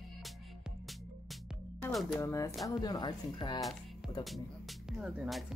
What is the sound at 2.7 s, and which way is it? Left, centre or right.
Speech, centre.